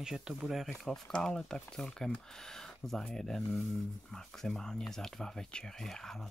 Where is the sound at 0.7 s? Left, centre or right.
Centre.